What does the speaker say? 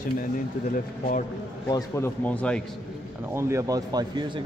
And into the left part was full of mosaics, and only about 5 years ago.